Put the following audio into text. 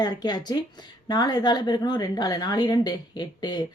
இறக்கியாச்சு. 4 எதால் பெருக்கணும்? 2ஆல். 4 2 8.